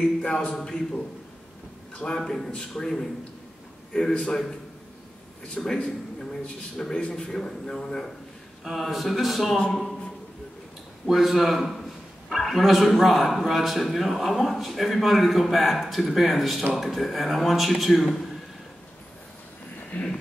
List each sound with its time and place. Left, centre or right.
0.0 s a man's voice: centre
2.1 s a man's voice: centre
5.6 s a man's voice: centre
6.8 s a man's voice: centre
7.2 s a man's voice: centre
8.6 s a man's voice: centre
11.1 s a man's voice: centre
19.9 s speech: left